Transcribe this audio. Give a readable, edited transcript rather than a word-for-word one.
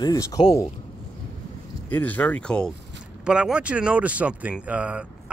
It is cold. It is very cold. But I want you to notice something.